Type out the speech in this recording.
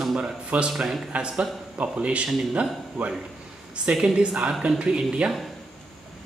Number at first rank as per population in the world. Second is our country, India.